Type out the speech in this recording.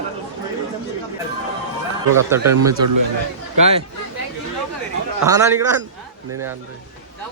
बघ, आता ट्रेन मध्ये चढलोय आम्ही. काय हा ना इकडं नाही नाही आणतोय.